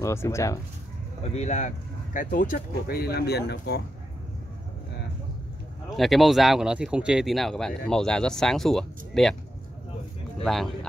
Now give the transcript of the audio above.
Rồi, xin chào. Bởi vì là cái tố chất của cây lam điền nó có. Cái màu da của nó thì không chê tí nào các bạn, màu da rất sáng sủa, đẹp, vàng.